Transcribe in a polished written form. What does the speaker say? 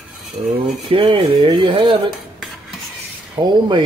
Okay, there you have it. Homemade.